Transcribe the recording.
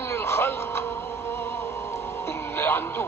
الخلق اللي عندهم.